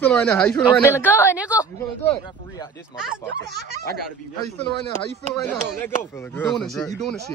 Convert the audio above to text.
Feeling right now? How you feeling right now? I'm feeling good, nigga. You feeling good? Referee out this motherfucker. I gotta be. How you feeling right now? How you feeling right now? Let go. Let go. Feeling good. You doing this shit. You doing this shit.